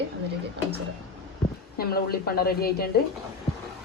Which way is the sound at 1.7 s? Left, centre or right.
Left.